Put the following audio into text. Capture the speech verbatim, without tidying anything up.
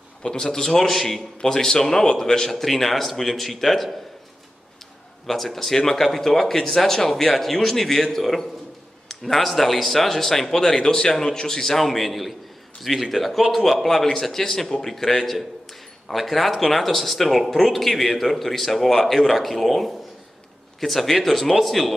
A potom sa to zhorší. Pozri so mnou, od verša trinásť budem čítať. dvadsiata siedma kapitola. Keď začal viať južný vietor, nazdali sa, že sa im podarí dosiahnuť, čo si zaumienili. Zdvihli teda kotvu a plavili sa tesne popri Kréte. Ale krátko na to sa strhol prudký vietor, ktorý sa volá Eurakylón. Keď sa vietor zmocnil